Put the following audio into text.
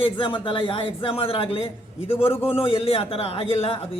Exam ಅಂತಲ್ಲ, ಯಾವ exam ಆದ್ರೂ ಆಗಲಿ, ಇದುವರೆಗೂ ಎಲ್ಲಿ ಆ ಥರ ಆಗಿಲ್ಲ ಅದು.